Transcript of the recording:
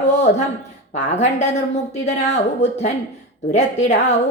ബോധം പാഖണ്ഡ നിർമുക്തിതനാവു ബുദ്ധൻ തുരത്തിടാവു.